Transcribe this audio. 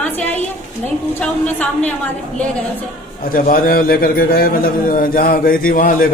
से आई है, नहीं पूछा उनने, सामने हमारे ले गए उसे। अच्छा, बाद में लेकर के गए, मतलब जहाँ गई थी वहाँ लेकर।